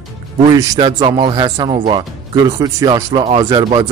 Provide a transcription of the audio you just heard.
Bu işdə Camal Həsənova 43 yaşlı Azərbaycan